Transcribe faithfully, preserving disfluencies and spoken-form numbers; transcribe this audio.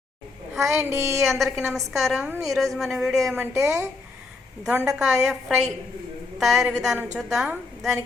Hi అండి, అందరికీ నమస్కారం. ఈరోజు మన వీడియో ఏమంటే దొండకాయ ఫ్రై తయారీ విధానం చూద్దాం. దానికి.